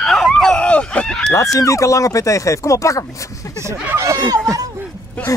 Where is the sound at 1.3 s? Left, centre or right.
Left.